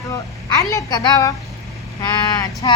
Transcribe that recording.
आणलेत का दावा? हा, छान.